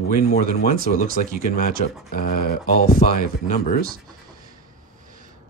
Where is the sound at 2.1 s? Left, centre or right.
Left.